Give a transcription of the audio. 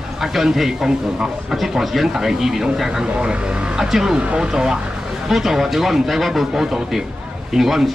啊，叫阮替伊广告吼。啊，这段时间逐个渔民拢诚艰苦咧。啊，政府有补助啊，补助偌济我毋知，我无补助著，因为我毋是。